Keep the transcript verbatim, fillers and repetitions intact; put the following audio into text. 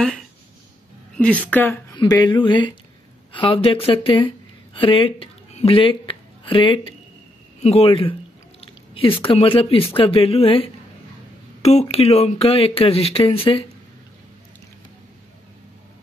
जिसका वैल्यू है, आप देख सकते हैं red black red gold. इसका मतलब इसका वैल्यू है to kilo ohm का एक रेजिस्टेंस है।